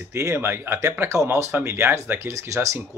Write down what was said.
Tema, até para acalmar os familiares daqueles que já se encontram.